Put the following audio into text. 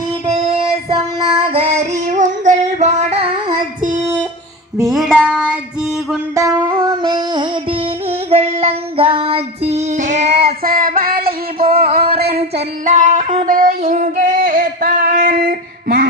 தேசம் நகரி உங்கள் வாடாச்சி வீடாச்சி குண்டம் மேதினிகள் அங்காச்சி. தேச வழி போறேன் செல்லாது இங்கே தான்.